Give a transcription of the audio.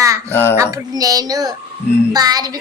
అప్పుడు నేను బార్బీ.